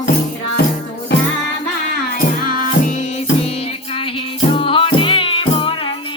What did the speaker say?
મિત્ર સુદામા આવે છે. કહી દો ને મોરલી.